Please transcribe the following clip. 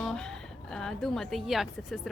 Думати, як це все.